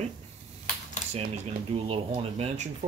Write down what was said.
Sammy's going to do a little Haunted Mansion for